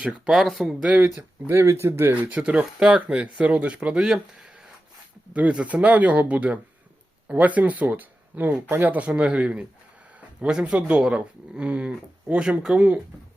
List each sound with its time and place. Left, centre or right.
0.3 s speech: centre
0.8 s speech: centre
1.5 s speech: right
2.3 s speech: centre